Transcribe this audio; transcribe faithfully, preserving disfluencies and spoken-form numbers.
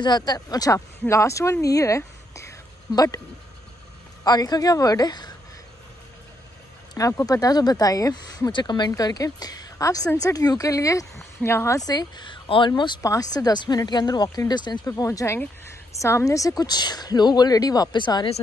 जाता है। अच्छा, लास्ट वन नीर है, बट आगे का क्या वर्ड है आपको पता है तो बताइए मुझे कमेंट करके। आप सनसेट व्यू के लिए यहाँ से ऑलमोस्ट पाँच से दस मिनट के अंदर वॉकिंग डिस्टेंस पे पहुँच जाएंगे। सामने से कुछ लोग ऑलरेडी वापस आ रहे हैं।